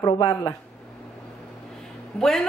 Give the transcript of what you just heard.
Probarla. Bueno,